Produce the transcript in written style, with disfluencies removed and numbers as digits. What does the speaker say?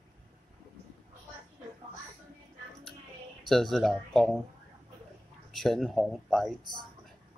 这是老公，全红白子。